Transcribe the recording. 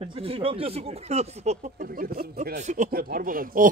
그치, 병재수 꼬꾸라졌어. 내가 바로 박았지.